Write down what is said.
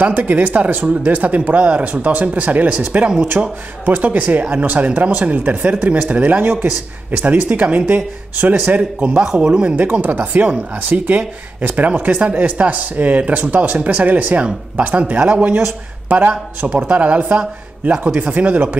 Que de esta temporada de resultados empresariales se espera mucho, puesto que nos adentramos en el tercer trimestre del año, que estadísticamente suele ser con bajo volumen de contratación. Así que esperamos que estos resultados empresariales sean bastante halagüeños para soportar al alza las cotizaciones de los